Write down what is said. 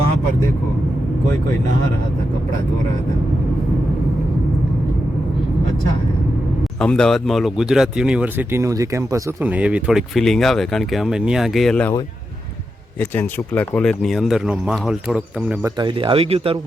वहाँ पर देखो, कोई कोई नहा रहा था, कपड़ा धो रहा था। अच्छा है. અમદાવાદમાં ઓલું ગુજરાત યુનિવર્સિટીનું જે કેમ્પસ હતું ને, એવી થોડીક ફિલિંગ આવે, કારણ કે અમે ત્યાં ગયેલા હોય. એચએન શુક્લા કોલેજની અંદરનો માહોલ થોડોક તમને બતાવી દે. આવી ગયું તારું?